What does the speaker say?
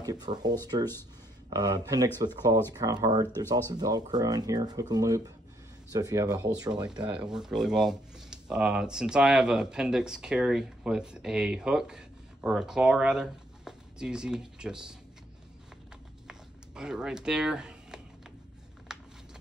For holsters. Appendix with claws are kind of hard. There's also Velcro in here, hook and loop. So if you have a holster like that, it'll work really well. Since I have an appendix carry with a hook, or a claw rather, it's easy. Just put it right there.